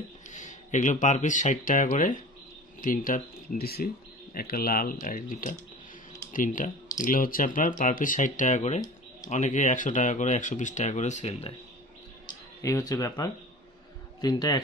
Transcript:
এগুলো per piece 60 টাকা করে, তিনটা দিছি, একটা লাল আর দুটা তিনটা। এগুলো হচ্ছে আপনার পার পিস 60 টাকা করে, অনেকে 100 টাকা করে 120 টাকা করে সেল দেয়। এই হচ্ছে ব্যাপার, তিনটা।